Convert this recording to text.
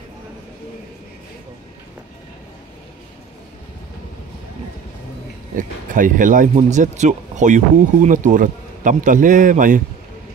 Khai helai hmun zet chu hawi hu hu na tur a tam ta hle mai.